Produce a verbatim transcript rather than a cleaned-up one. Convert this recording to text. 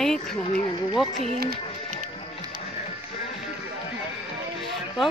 Maraming nag-walking.